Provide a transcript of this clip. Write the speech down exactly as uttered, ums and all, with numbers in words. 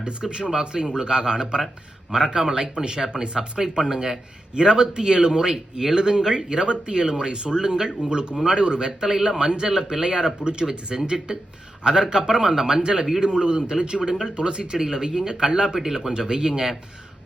Description பாக்ஸ்லையும் உங்களுக்காக அனுப்புகிறேன். மறக்காமல் லைக் பண்ணி, ஷேர் பண்ணி, சப்ஸ்கிரைப் பண்ணுங்க. இருபத்தி ஏழு முறை எழுதுங்கள், இருபத்தி ஏழு முறை சொல்லுங்கள். உங்களுக்கு முன்னாடி ஒரு வெத்தலையில் மஞ்சள்ல பிள்ளையாரை பிடிச்சி வச்சு செஞ்சுட்டு அதற்கப்புறம் அந்த மஞ்சளை வீடு முழுவதும் தெளிச்சு விடுங்கள். துளசி செடியில் வெய்யுங்க, கல்லாப்பேட்டியில் கொஞ்சம் வெய்யுங்க.